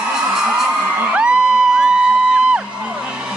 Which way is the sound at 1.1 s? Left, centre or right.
Centre.